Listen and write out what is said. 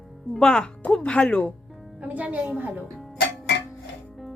বাহ, খুব ভালো। আমি জানি আমি ভালো।